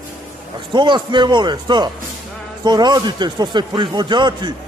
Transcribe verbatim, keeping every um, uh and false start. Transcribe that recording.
A što vas ne vole, šta? Što radite, što ste proizvođači?